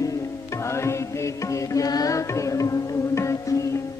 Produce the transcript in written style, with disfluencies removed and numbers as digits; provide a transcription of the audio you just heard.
আয় দেখে যা কেমন আছি।